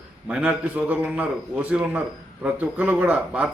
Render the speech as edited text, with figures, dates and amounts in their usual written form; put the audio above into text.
Minority సోదరులు ఉన్నారు, ఓసీలు ఉన్నారు. ప్రతి ఒక్కరు కూడా భారత.